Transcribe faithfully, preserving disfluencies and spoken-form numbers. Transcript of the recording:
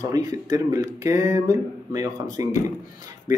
مصاريف الترم الكامل مية وخمسين جنيه.